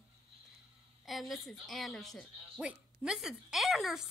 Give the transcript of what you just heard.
And Mrs. Anderson. Wait, Mrs. Anderson!